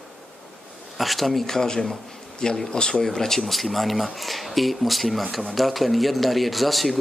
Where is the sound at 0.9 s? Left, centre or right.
Centre.